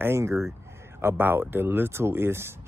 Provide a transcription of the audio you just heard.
Angry about the littlest